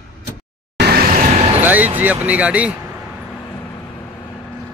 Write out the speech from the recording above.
तो गाइस ये अपनी गाड़ी।